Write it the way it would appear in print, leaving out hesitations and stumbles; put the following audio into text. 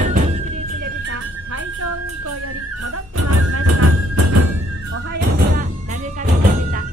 グループねぶた改造運行より戻ってまいりました。お囃子は鳴門ねぶた。